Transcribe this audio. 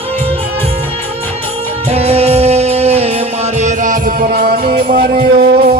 એ મારી રાજપરાની મારીઓ.